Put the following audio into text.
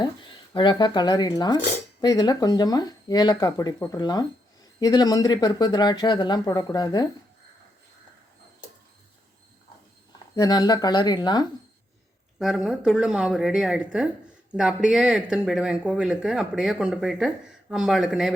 அழகாக கலரிடலாம். இப்போ இதில் கொஞ்சமாக ஏலக்காய் பொடி போட்டுடலாம். இதில் முந்திரி பருப்பு, திராட்சை அதெல்லாம் போடக்கூடாது. இதை நல்லா கலரிடலாம். பாருங்க, துள்ளு மாவு ரெடி ஆகிடுத்து. இந்த அப்படியே எடுத்துன்னு போயிடுவேன் கோவிலுக்கு. அப்படியே கொண்டு போயிட்டு அம்பாளுக்கு.